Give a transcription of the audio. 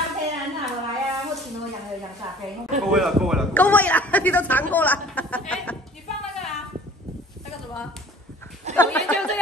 够位了，够位了，够位了，你都尝过了。哎，你放那个啊，那个什么？抖音就这。